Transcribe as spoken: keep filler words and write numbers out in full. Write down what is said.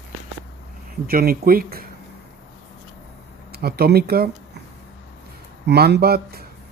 Johnny Quick, Atómica, Man-Bat.